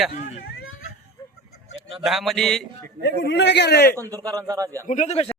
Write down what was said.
10 मध्ये. कंदूरकरांचा राजा.